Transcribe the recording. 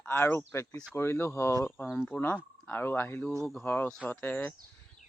আৰু প্ৰেক্টিচ কৰিলোঁ সম্পূৰ্ণ আৰু আহিলোঁ ঘৰৰ ওচৰতে।